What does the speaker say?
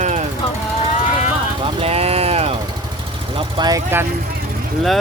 ง พร้อมแล้ว เราไปกันเล